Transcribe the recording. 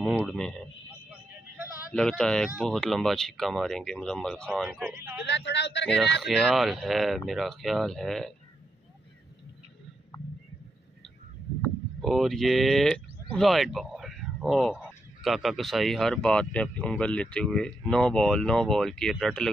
Mood में है। लगता है एक बहुत लंबा छक्का मारेंगे मुजम्मल खान को। मेरा ख्याल है। और ये वाइड बॉल। ओह, काका कसाई हर बात में अपनी उंगल लेते हुए 9 बॉल 9 बॉल की रट।